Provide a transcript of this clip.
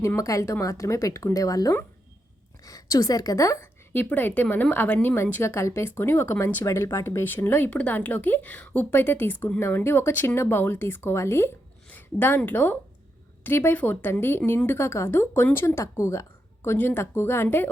నిమ్మకాయలతో మాత్రమే పెట్టుకునే వాళ్ళం. చూసారు కదా, ఇప్పుడైతే మనం అవన్నీ మంచిగా కలిపేసుకొని ఒక మంచి వెడల్పాటి బేషన్లో ఇప్పుడు దాంట్లోకి ఉప్పు అయితే తీసుకుంటున్నామండి. ఒక చిన్న బౌల్ తీసుకోవాలి. దాంట్లో 3/4 అండి, నిండుగా కాదు, కొంచెం తక్కువగా అంటే.